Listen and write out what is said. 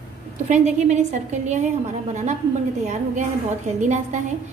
तो फ्रेंड्स देखिए मैंने सर्व कर लिया है, हमारा बनाना अप्पम बनकर तैयार हो गया है। बहुत हेल्दी नाश्ता है।